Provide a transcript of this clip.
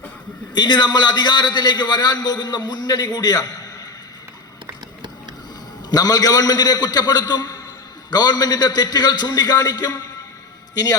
ഇനി നമ്മൾ അധികാരത്തിലേക്ക് വരാൻ പോകുന്ന മുന്നണി കൂടിയാണ്. നമ്മൾ ഗവൺമെന്റിനെ കുറ്റപ്പെടുത്തും, ഗവൺമെന്റിന്റെ തെറ്റുകൾ ചൂണ്ടിക്കാണിക്കും. ഇനി.